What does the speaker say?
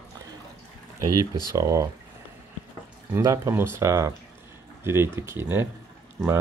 Aí, pessoal, ó, não dá pra mostrar direito aqui, né?